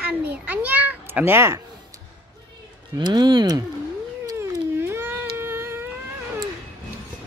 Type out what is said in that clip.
Ăn liền, ăn nhá. Ăn nha.